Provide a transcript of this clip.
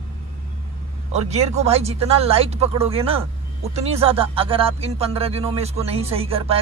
और गियर को भाई जितना लाइट पकड़ोगे ना उतनी ज़्यादा, अगर आप इन 15 दिनों में इसको नहीं सही कर पाए।